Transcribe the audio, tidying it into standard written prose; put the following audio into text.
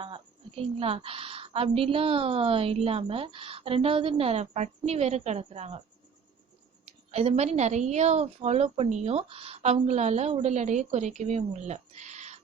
ஓகேங்களா? அப்படிலாம் இல்லாமல் ரெண்டாவது பட்டினி வேறு கிடக்குறாங்க. இது மாதிரி நிறையா ஃபாலோ பண்ணியும் அவங்களால உடல் எடையை குறைக்கவே முடியல.